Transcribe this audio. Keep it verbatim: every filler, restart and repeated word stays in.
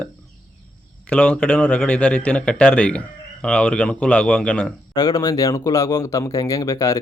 ಕೆಲವೊಂದು ಕಡೆನೂ ರಗಡ್ ಇದೇ ರೀತಿನ ಕಟ್ಟ್ಯಾರ್ರಿ ಈಗ ಅವ್ರಿಗೆ ಅನುಕೂಲ ಆಗುವಂಗನ. ರಗಡ್ ಮಂದಿ ಅನುಕೂಲ ಆಗುವಂಗೆ ತಮ್ಗೆ ಹೆಂಗೆ ಹೆಂಗೆ ಬೇಕು ಆ.